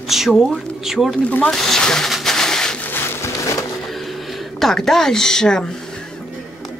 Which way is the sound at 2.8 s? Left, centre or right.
Left.